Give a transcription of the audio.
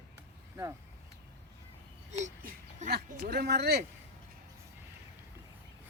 না না, জোরে মার রে।